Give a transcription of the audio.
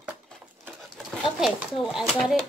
Okay, so I got it.